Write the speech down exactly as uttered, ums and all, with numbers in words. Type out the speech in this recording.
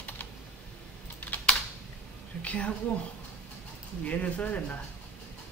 이렇게 하고 얘는 써야 된다.